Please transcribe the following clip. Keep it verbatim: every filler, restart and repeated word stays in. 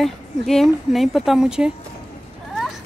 Game नहीं पता मुझे।